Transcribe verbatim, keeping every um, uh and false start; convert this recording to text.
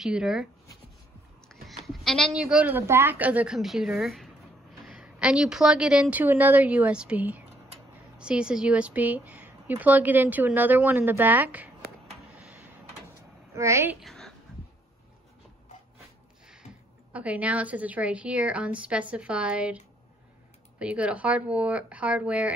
Computer. And then you go to the back of the computer and you plug it into another U S B. See, it says U S B. You plug it into another one in the back, right? Okay, now it says it's right here, unspecified. But you go to hardware, hardware.